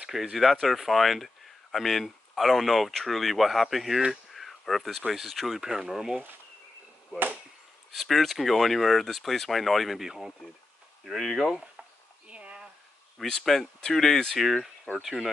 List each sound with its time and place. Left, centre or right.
0.0 s speech: centre
5.6 s speech: centre
7.9 s speech: centre
12.3 s a sound: right
13.2 s speech: centre